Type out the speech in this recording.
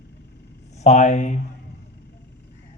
Five.